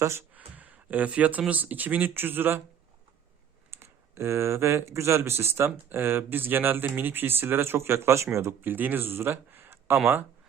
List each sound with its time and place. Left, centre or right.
0.0 s speech: right
0.3 s speech: centre
3.7 s speech: right